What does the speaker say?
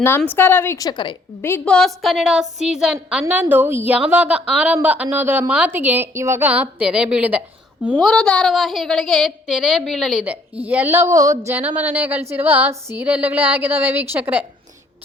ನಮಸ್ಕಾರ ವೀಕ್ಷಕರೇ, big boss Kannada season 11 ಯಾವಾಗ ಆರಂಭ ಅನ್ನೋದರ ಮಾತಿಗೆ ಇವಾಗ ತೆರೆ ಬೀಳಿದೆ. ಮೂರು ಧಾರಾವಾಹಿಗಳಿಗೆ ತೆರೆ ಬೀಳಲಿದೆ. ಎಲ್ಲವೂ ಜನಮನ್ನಣೆ ಗಳಿಸಿರುವ ಸೀರಿಯಲ್ಗಳೇ ಆಗಿದ್ದಾವೆ ವೀಕ್ಷಕರೇ.